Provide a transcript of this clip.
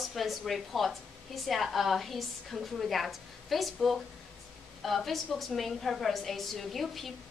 Osborne's report, he said he's concluded that Facebook's main purpose is to give